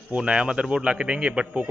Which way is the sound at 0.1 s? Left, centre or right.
Centre.